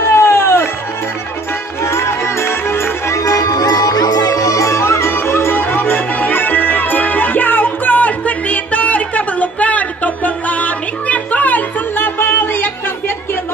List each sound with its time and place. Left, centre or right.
0.1 s music: left
1.9 s music: left
3.3 s music: left